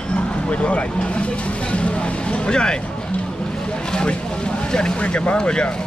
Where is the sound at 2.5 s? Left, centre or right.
Centre.